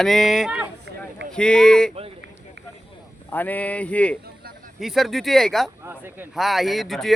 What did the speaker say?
आणि ही सर द्वितीय आहे का? हा, ही द्वितीय.